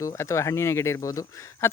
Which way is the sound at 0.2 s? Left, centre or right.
Left.